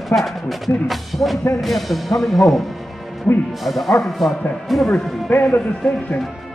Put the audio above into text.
Back with Diddy's 2010 anthem, Coming Home. We are the Arkansas Tech University Band of Distinction.